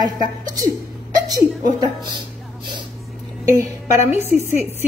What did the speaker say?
Ahí está. O está. Para mí sí.